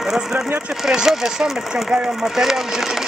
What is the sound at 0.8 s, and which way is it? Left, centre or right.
Speech, centre.